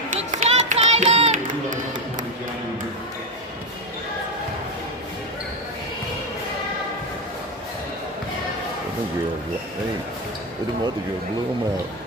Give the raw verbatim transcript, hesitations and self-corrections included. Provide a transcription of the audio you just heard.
Good shot, Tyler! Them girls, hey, them other girls blew them out.